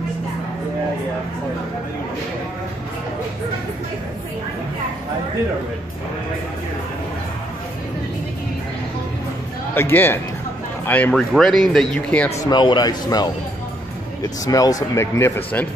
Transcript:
Again, I am regretting that you can't smell what I smell. It smells magnificent.